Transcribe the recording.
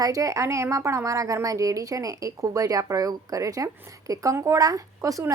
થાય છે. અને એમાં પણ અમારા ઘરમાં જેડી છે ને એ ખૂબ જ આ પ્રયોગ કરે છે કે કંકોડા કશું.